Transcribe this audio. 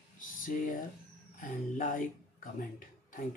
Share and like, comment. Thank you.